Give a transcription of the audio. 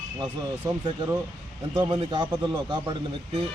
మా సోమశేఖరు ఎంతోమందికి ఆపదల్లో కాపాడిన వ్యక్తి.